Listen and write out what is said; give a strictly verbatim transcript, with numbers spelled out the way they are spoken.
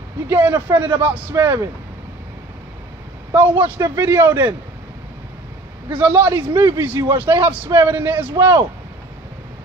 You're getting offended about swearing. Don't watch the video then. Because a lot of these movies you watch, they have swearing in it as well.